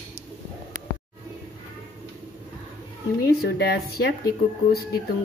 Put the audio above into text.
Ini sudah siap dikukus, ditunggu.